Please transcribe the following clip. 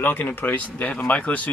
Lock in place. They have a micro switch.